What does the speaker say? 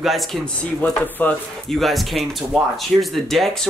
You guys can see what the fuck you guys came to watch. Here's the decks.